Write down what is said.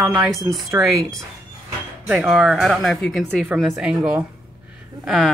How nice and straight they are. I don't know if you can see from this angle.